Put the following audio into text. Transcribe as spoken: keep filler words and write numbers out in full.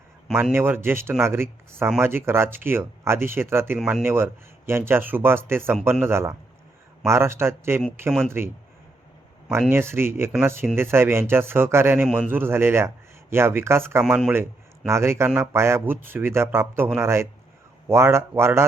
मान्यवर, ज्येष्ठ नागरिक, सामाजिक, राजकीय आदी क्षेत्रातील मान्यवर यांच्या शुभ हस्ते संपन्न झाला. महाराष्ट्राचे मुख्यमंत्री मान्य श्री एकनाथ शिंदेसाहेब यांच्या सहकार्याने मंजूर झालेल्या या विकास कामांमुळे नागरिकांना पायाभूत सुविधा प्राप्त होणार आहेत. वार्ड वार्डा.